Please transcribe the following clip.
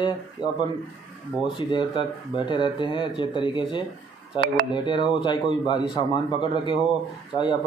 कि अपन बहुत सी देर तक बैठे रहते हैं अच्छे तरीके से, चाहे वो लेटे रहो, चाहे कोई भारी सामान पकड़ रखे हो, चाहे अपन।